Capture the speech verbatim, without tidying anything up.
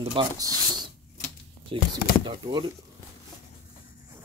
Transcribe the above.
The box, so you can see what the doctor ordered.